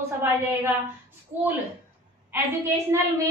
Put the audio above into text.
सब आ जाएगा। School educational में।